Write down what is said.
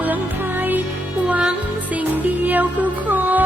มืองไทย หวังสิ่งเดียวคือขอ